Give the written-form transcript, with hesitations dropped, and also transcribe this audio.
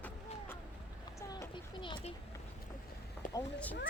자, 우리 이쁜이 어디? 오늘 진짜.